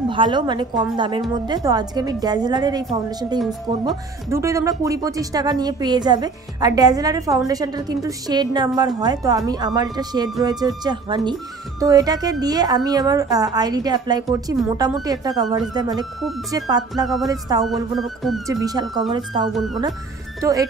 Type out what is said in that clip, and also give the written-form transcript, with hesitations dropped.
ভালো, মানে কম দামের মধ্যে। তো আজকে আমি ড্যাজলারের এই ফাউন্ডেশনটা ইউজ করব। দুটোই তোমরা 20-25 টাকা নিয়ে পেয়ে যাবে। আর ড্যাজলারের ফাউন্ডেশনটার কিন্তু শেড নাম্বার হয়, তো আমার এটা শেড রয়েছে হচ্ছে হানি। তো এটাকে দিয়ে আমি আমার আইলিডে অ্যাপ্লাই করছি। মোটামুটি একটা কাভারেজ দেয়, মানে খুব যে পাতলা কাভারেজ তাও বলবো না, বা খুব যে বিশাল কাভারেজ তাও বলবো না। তো এটা